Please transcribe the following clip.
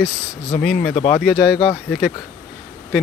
इस ज़मीन में दबा दिया जाएगा। एक एक।